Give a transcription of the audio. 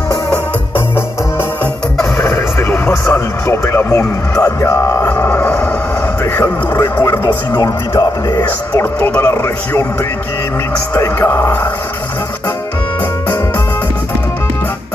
Desde lo más alto de la montaña, dejando recuerdos inolvidables por toda la región triqui mixteca.